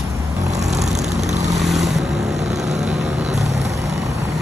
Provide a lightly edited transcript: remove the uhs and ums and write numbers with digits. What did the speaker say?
(no speech)